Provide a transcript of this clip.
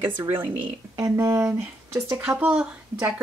It's really neat. And then just a couple decorative